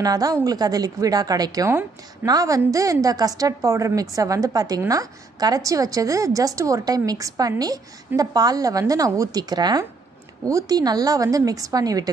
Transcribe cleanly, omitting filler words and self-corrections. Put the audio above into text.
தான் உங்களுக்கு அது லிக்விடாக கிடைக்கும். நான் வந்து இந்த கஸ்டர்ட் பவுடர் மிக்ஸை வந்து பார்த்திங்கன்னா கரைச்சி வச்சது ஜஸ்ட் ஒரு டைம் மிக்ஸ் பண்ணி இந்த பாலில் வந்து நான் ஊற்றிக்கிறேன். ஊற்றி நல்லா வந்து மிக்ஸ் பண்ணி விட்டு.